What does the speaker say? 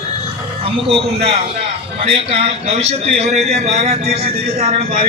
అమ్ముకోకుండా మన యొక్క భవిష్యత్తు ఎవరైతే బాగా తీర్చిదిద్దుతారని.